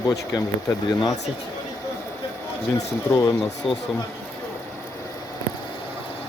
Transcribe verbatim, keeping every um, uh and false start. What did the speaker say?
Бочка М Ж Т дванадцять. Він з центровим насосом.